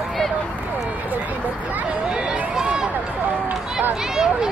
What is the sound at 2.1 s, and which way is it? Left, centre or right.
Run, right.